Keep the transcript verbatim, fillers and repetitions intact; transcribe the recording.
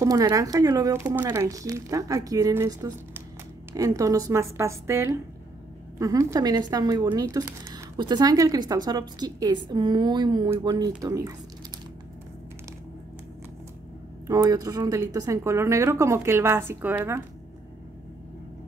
Como naranja, yo lo veo como naranjita. Aquí vienen estos en tonos más pastel. Uh-huh, también están muy bonitos. Ustedes saben que el cristal Swarovski es muy, muy bonito, amigas. Oh, y otros rondelitos en color negro, como que el básico, ¿verdad?